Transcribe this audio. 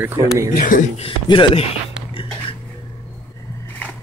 Record me. Get out there.